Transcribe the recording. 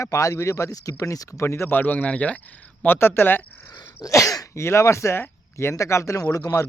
பாதி வீடியோ பார்த்து ஸ்கிப் பண்ணி ஸ்கிப் பண்ணி தான் பாடுவாங்கன்னு நினைக்கிறேன். மொத்தத்தில் இளவரச எந்த காலத்துலையும் ஒழுக்கமாக.